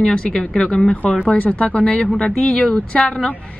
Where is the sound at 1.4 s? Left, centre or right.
Left.